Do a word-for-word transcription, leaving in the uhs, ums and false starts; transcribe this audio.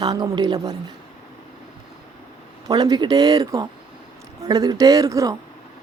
தாங்க முடியல பாருங்கள். புலம்பிக்கிட்டே இருக்கோம், அழுதுகிட்டே இருக்கிறோம்.